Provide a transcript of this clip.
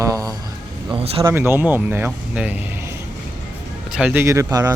사람이 너무 없네요. 네. 잘 되기를 바라는.